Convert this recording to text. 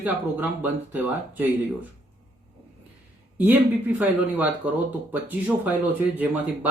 કે આ પ્રોગ્રામ બંધ થવા જઈ રહ્યો છે. ઈએમપીપી ફાઇલોની વાત કરો તો 2500 ફાઇલો છે, જેમાંથી